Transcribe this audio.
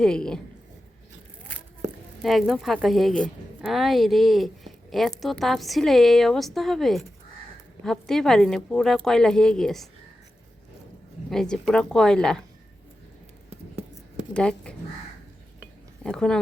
হয়ে গিয়ে একদম ফাঁকা হয়ে গে। আয় রে, এত তাপ ছিল, এই অবস্থা হবে ভাবতেই পারিনি। পুরা কয়লা হয়ে গিয়েছে, এই যে পুরা কয়লা। দেখ এখন।